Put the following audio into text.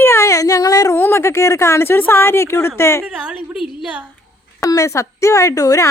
ഞങ്ങളെ റൂമൊക്കെ കയറി കാണിച്ചു, ഒരു സാരിയൊക്കെ ഉടുത്തേ. ഒരാൾ ഇവിടെ ഇല്ല. അമ്മേ, സത്യമായിട്ട് ഒരു.